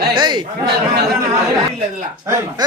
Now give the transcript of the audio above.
ஏய். இல்ல.